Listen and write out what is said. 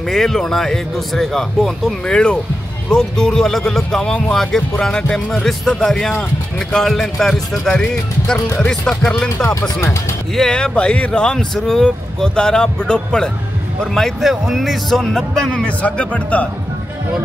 Mail होना एक दूसरे का, वो तो मेलो। लोग दूर दूर अलग अलग गांवों में आगे पुराना टाइम में रिश्तेदारियां निकाल लेता, रिश्तेदारी कर रिश्ता कर लेता आपस में। ये है भाई राम स्वरूप गोदारा बडोपड़ और मैं 1990 में मैं सागे पढ़ता।